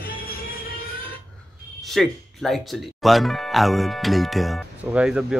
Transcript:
Shit, light चली। 1 hour later. So guys अभी।